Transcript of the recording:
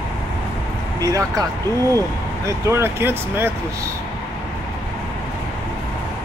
Miracatu, retorno a 500 metros.